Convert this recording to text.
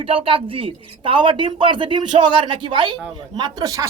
বিটাল কাকজি, তাও আবার ডিম পারছে, ডিম সহকারে নাকি ভাই? মাত্র।